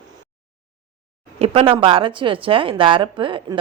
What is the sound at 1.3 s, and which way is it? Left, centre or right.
Speech, right.